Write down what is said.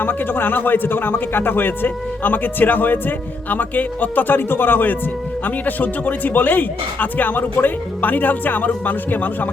আমাকে যখন আনা হয়েছে তখন আমাকে কাটা হয়েছে, আমাকে ছেঁড়া হয়েছে, আমাকে অত্যাচারিত করা হয়েছে। আমি এটা সহ্য করেছি বলেই আজকে আমার উপরে পানি ঢালছে, আমার মানুষ।